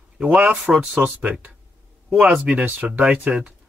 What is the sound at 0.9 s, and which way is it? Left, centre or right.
Speech, right.